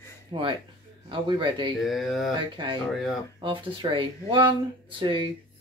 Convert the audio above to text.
Right, are we ready? Yeah. Okay. Hurry up. After three. 1, 2,